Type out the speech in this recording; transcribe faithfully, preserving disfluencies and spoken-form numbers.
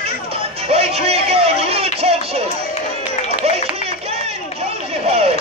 Braintree again, Ewan Thompson. Braintree again, Joseph Harris.